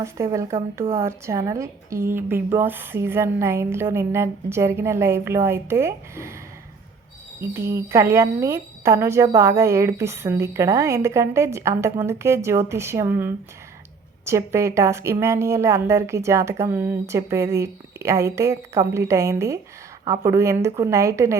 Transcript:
నమస్తే, welcome to our channel. ఈ big boss season 9లో నిన్న జరిగిన లైవ్లో అయితే ఇది కళ్యాణ్ని తనుజ బాగా ఏడిపిస్తుంది ఇక్కడ. ఎందుకంటే అంతకుముందుకే జ్యోతిష్యం చెప్పే టాస్క్ ఇమాన్యుయల్ అందరికీ జాతకం చెప్పేది అయితే కంప్లీట్ అయింది. అప్పుడు ఎందుకు నైట్